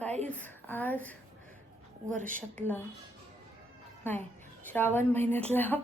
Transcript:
Guys, आज वर्षातला नाही, श्रावण महिन्यातला.